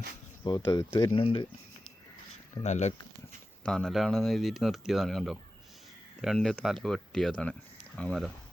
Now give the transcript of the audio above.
ഇപ്പോൾ തെഴുത്ത് വരുന്നുണ്ട്. നല്ല തണലാണെന്ന് എഴുതിയിട്ട് നിർത്തിയതാണ്. കണ്ടോ, രണ്ട് തല വെട്ടിയതാണ് ആ മരം.